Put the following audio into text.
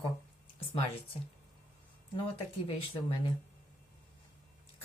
Смажиться. Ну, отакі вийшли в мене.